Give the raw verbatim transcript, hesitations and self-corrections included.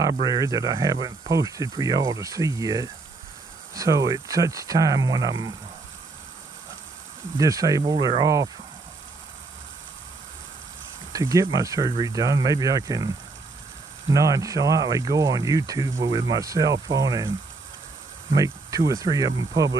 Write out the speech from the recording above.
Library that I haven't posted for y'all to see yet. So at such time when I'm disabled or off to get my surgery done, maybe I can nonchalantly go on YouTube with my cell phone and make two or three of them public.